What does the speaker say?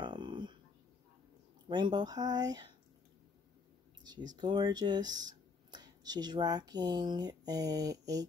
Rainbow High. She's gorgeous. She's rocking a